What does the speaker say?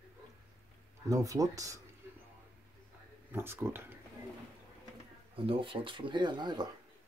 No floods. That's good. And no floods from here neither.